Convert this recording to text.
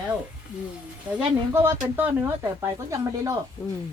ว แต่ยายหนิงก็ว่าเป็นต้อเนื้อแต่ไปก็ยังไม่ได้ลอก อืม